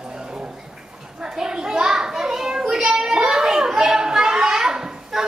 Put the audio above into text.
ครูแดงเวลาไปแล้ว